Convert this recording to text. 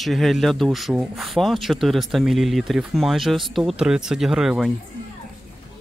Гель для душу Фа 400 мл майже 130 гривень.